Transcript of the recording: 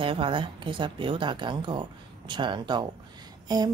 寫法呢，其實表達緊個長度。M。